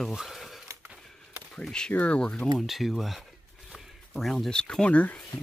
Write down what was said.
So, pretty sure we're going to around this corner.